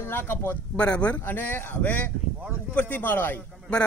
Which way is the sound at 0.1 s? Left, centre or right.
Left.